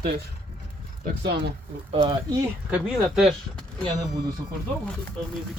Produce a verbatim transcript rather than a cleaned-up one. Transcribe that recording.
Теж так само. А, і кабіна теж, я не буду супер довго тут, певний.